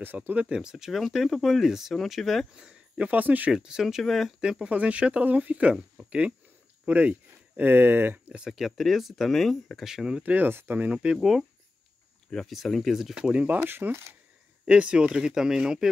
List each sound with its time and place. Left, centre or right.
0.0 s speech: right
0.5 s speech: centre
2.5 s speech: centre
3.1 s speech: right
3.5 s speech: centre
4.4 s speech: centre; by 8.2 s right
8.5 s speech: centre
9.8 s speech: centre
10.2 s speech: right
10.9 s speech: centre
11.1 s speech: centre
12.3 s speech: centre
13.6 s speech: right
14.7 s speech: centre